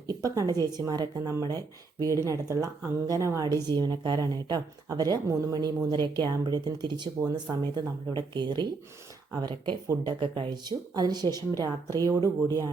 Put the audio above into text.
ഇപ്പം കണ്ട ചേച്ചിമാരൊക്കെ നമ്മുടെ വീടിനടുത്തുള്ള അങ്കനവാടി ജീവനക്കാരാണ് കേട്ടോ. അവർ 3 മണി 3:30 ആകുമ്പോഴത്തേന് തിരിച്ചു പോകുന്ന സമയത്ത് നമ്മളിവിടെ കയറി അവരൊക്കെ ഫുഡൊക്കെ കഴിച്ചു. അതിനുശേഷം രാത്രിയോടുകൂടിയാണ്.